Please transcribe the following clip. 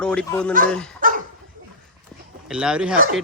ഓടിപ്പോകുന്നുണ്ട്. എല്ലാവരും ഹാപ്പി.